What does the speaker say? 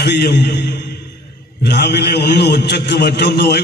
രാഷ്ട്രീയം രാവിലെ ഒന്ന്, ഉച്ചക്ക് മറ്റൊന്ന്.